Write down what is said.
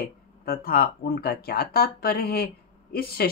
तथा उनका क्या तात्पर्य है। इस।